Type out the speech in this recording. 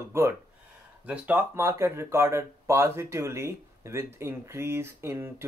Good. The stock market recorded positively with increase in